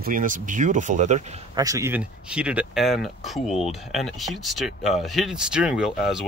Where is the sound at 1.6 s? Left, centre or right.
Centre.